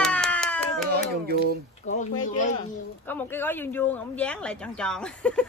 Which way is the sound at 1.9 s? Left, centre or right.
Left.